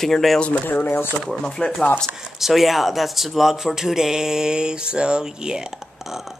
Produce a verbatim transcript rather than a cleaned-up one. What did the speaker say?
Fingernails and my toenails, so I can wear my flip-flops. So yeah, that's the vlog for today. So yeah.